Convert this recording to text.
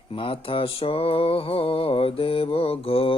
Mata Sahadev.